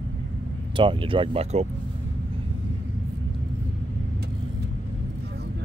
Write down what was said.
Tighten your drag back up.